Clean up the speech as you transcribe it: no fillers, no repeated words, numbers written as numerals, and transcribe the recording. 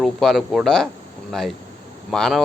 రూపాలు కూడా ఉన్నాయి. మానవ.